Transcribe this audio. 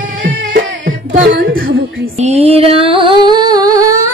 বান্ধৱ কৃষ্ণ।